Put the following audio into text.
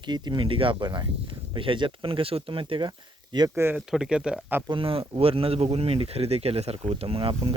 की ती मेंढी गाभण आहे. पण ह्याच्यात पण कसं होतं माहिती आहे का, एक थोडक्यात आपण वरणच बघून मेंढी खरेदी केल्यासारखं होतं. मग आपण.